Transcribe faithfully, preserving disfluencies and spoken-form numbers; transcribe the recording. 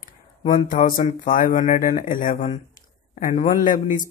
one thousand five hundred eleven and one Lebanese.